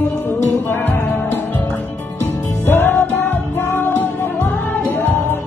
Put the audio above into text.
Tuhan, sebab Kau yang layak.